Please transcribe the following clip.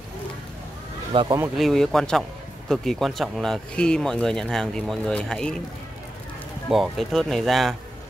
Và có một cái lưu ý quan trọng, cực kỳ quan trọng là khi mọi người nhận hàng thì mọi người hãy bỏ cái thớt này ra.